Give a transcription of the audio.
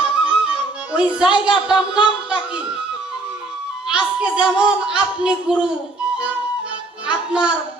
ওই জায়গাটার নামটা কি? আজকে যেমন আপনি গুরু, আপনার।